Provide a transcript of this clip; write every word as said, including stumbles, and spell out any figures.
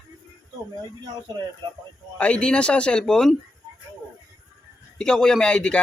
Ito, may I D nga ako, sir. Eh. Pinapakita ko nga. I D na sa cellphone? Oo. Ikaw kuya, may I D ka?